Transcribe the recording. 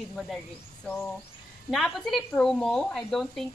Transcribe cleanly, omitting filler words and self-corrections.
Mo diri. So, naa po sila promo. I don't think